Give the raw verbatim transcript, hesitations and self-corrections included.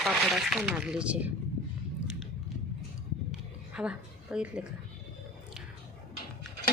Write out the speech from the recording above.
पापड असतात नागलीचे. हवा बघितले का?